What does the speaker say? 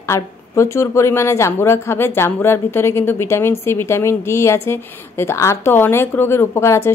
আর প্রচুর পরিমাণে জাম্বুরা খাবে। জাম্বুরার ভিতরে কিন্তু vitamin C, vitamin D আছে, আর তো অনেক রোগের উপকার আছে।